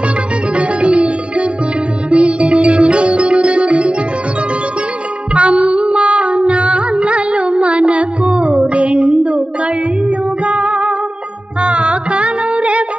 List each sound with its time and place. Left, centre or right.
0.6 s sitar: right
2.0 s music: right
5.3 s music: right